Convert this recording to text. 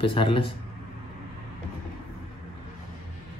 Pesarlas.